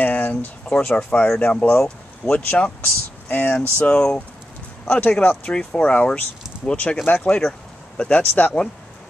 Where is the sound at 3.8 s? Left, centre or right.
Centre.